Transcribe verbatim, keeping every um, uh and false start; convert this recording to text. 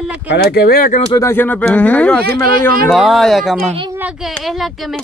Para que vea que no estoy diciendo mentira yo, así me lo dijo. Vaya, cama. Es la que, es la que me